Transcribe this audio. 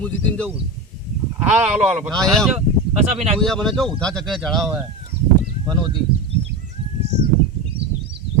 હું જીતીને જઉં. હા, હાલો હાલો. હા, એમ. કસાબી નાખ. તું યાર મને જો ઉધા ચકરે ચડાવે પનોતી.